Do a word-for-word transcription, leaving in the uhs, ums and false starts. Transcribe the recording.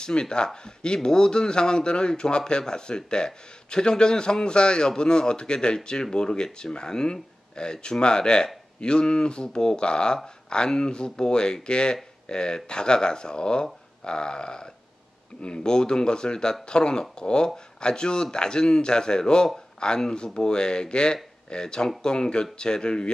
있습니다. 이 모든 상황들을 종합해 봤을 때 최종적인 성사 여부는 어떻게 될지 모르겠지만 주말에 윤 후보가 안 후보에게 다가가서 아, 모든 것을 다 털어놓고 아주 낮은 자세로 안 후보에게 정권 교체를 위한